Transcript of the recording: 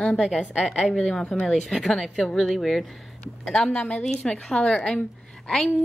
But guys, I really want to put my leash back on. I feel really weird. I'm not my leash, my collar. I'm